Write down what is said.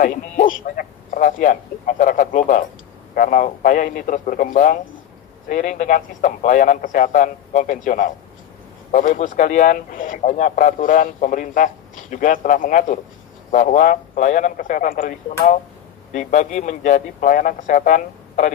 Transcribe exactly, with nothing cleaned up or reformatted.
Ini banyak perhatian masyarakat global karena upaya ini terus berkembang seiring dengan sistem pelayanan kesehatan konvensional. Bapak Ibu sekalian, banyak peraturan pemerintah juga telah mengatur bahwa pelayanan kesehatan tradisional dibagi menjadi pelayanan kesehatan.